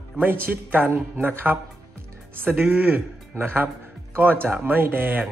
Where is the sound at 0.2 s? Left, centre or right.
Right.